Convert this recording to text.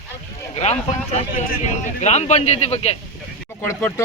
ಗ್ರಾಮ ಪಂಚಾಯತಿ ಬಗ್ಗೆ. ಕೊಳಪಟ್ಟು.